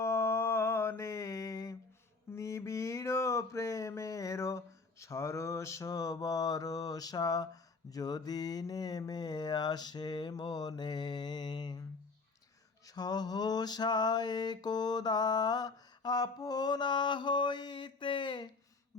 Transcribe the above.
নিবিড় প্রেমের সরস বরষা যদি নেমে আসে মনে। সহসা একদা আপনা হইতে।